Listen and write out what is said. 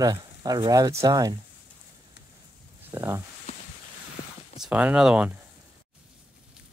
Not a rabbit sign. So let's find another one.